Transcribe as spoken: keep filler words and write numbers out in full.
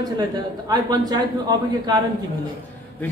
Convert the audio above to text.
छलथि तऽ आइ पंचायतमे अबैके कारण की भेलै?